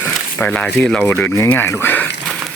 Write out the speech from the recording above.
ไปลายที่เราเดินง่ายๆลูก